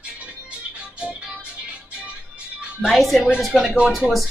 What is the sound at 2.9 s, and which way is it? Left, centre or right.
Speech, centre.